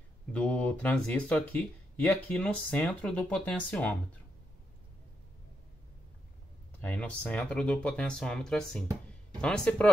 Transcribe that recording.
Do transistor aqui e aqui no centro do potenciômetro. Aí no centro do potenciômetro assim. Então esse